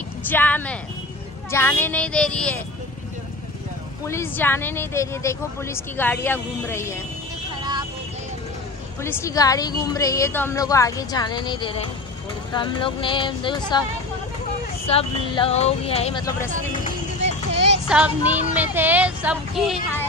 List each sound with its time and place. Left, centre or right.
0.3 s speech: centre
4.1 s a woman's voice: centre
9.0 s a woman's voice: centre
14.9 s a woman's voice: centre
17.8 s speech: centre